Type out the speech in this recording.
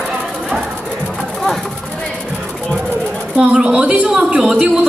와, 그럼 어디 중학교 어디 고등?